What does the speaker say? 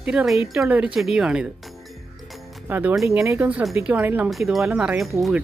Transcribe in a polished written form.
ഇത്തിരി റേറ്റുള്ള ഒരു ചെടിയുമാണിത്. അപ്പം അതുകൊണ്ട് ഇങ്ങനെയൊക്കെ ഒന്ന് ശ്രദ്ധിക്കുവാണെങ്കിൽ നമുക്കിതുപോലെ നിറയെ പൂവ് കിട്ടും.